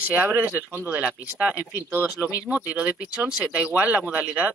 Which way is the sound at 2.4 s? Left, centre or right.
Centre.